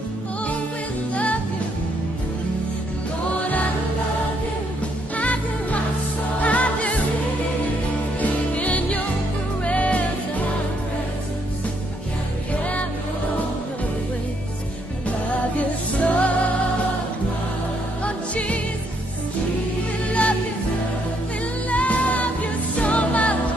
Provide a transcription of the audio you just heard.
Oh, we love you. Lord, I love you. I do. I do. In your presence, carry on your ways. I love you so. Oh, Jesus, we love you. We love you so much.